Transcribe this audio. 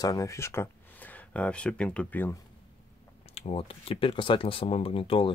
Специальная фишка, все pin-to-pin. Вот. Теперь касательно самой магнитолы.